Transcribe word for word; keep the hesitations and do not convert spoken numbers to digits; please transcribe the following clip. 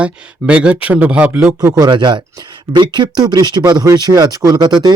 মেঘাচ্ছন্ন ভাব লক্ষ্য করা যায়। বিক্ষিপ্ত বৃষ্টিপাত হয়েছে আজ কলকাতাতে।